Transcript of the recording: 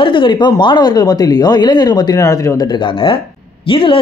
கருத்து கணிப்பை மாணவர்கள் மத்தியிலையும் இளைஞர்கள் மத்தியிலையும் நடத்திட்டு வந்துட்டு இருக்காங்க. இதுல